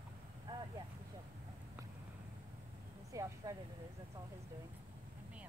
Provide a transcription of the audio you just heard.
Yes, you should. You see how shredded it is. That's all his doing. Man.